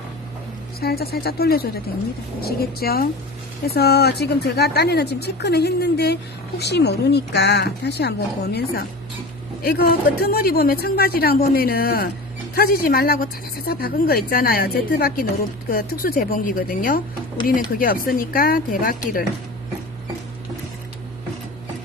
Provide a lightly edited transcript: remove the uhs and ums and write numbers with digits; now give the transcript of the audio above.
살짝 살짝 돌려줘도 됩니다. 아시겠죠? 그래서 지금 제가 딴에는 지금 체크는 했는데 혹시 모르니까 다시 한번 보면서 이거 끄트머리 보면 청바지랑 보면은 터지지 말라고 차차차차 박은 거 있잖아요. 제트바퀴 노루 그 특수 재봉기거든요. 우리는 그게 없으니까 대바퀴를.